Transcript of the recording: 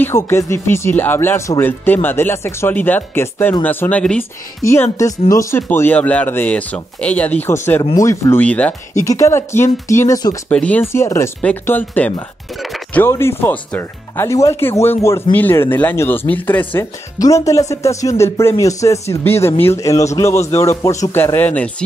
Dijo que es difícil hablar sobre el tema de la sexualidad, que está en una zona gris y antes no se podía hablar de eso. Ella dijo ser muy fluida y que cada quien tiene su experiencia respecto al tema. Jodie Foster. Al igual que Wentworth Miller en el año 2013, durante la aceptación del premio Cecil B. DeMille en los Globos de Oro por su carrera en el